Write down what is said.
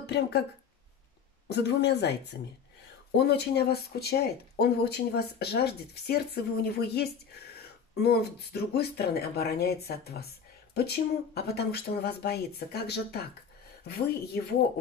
Прям как за двумя зайцами. Он очень о вас скучает, он очень вас жаждет, в сердце вы у него есть, но он с другой стороны обороняется от вас. Почему? А потому что он вас боится. Как же так? Вы его